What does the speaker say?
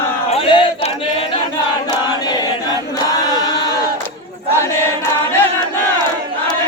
அடே தன்னே நன்னா நானே நன்னா, தன்னே நானே நன்னா.